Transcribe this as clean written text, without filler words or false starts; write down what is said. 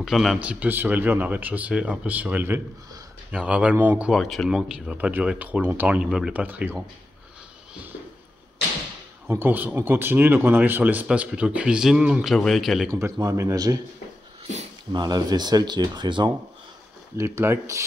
Donc là, on est un petit peu surélevé, on a un rez-de-chaussée un peu surélevé. Il y a un ravalement en cours actuellement qui ne va pas durer trop longtemps, l'immeuble n'est pas très grand. On continue, donc on arrive sur l'espace plutôt cuisine. Donc là, vous voyez qu'elle est complètement aménagée. On a un lave-vaisselle qui est présent, les plaques.